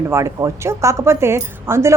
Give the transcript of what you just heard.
వాడుకోవచ్చు. కాకపోతే అందులో